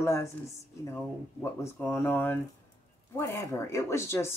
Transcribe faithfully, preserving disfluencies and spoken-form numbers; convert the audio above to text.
Realizes, you know, what was going on, whatever. It was just